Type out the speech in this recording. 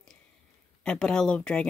But I love Dragon.